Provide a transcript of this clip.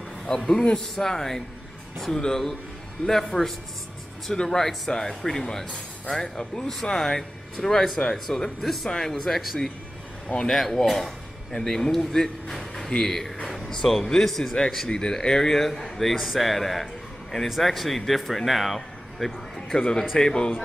A blue sign to the left or to the right side, pretty much, right? A blue sign to the right side. So this sign was actually on that wall, and they moved it here. So this is actually the area they sat at, and it's actually different now because of the tables.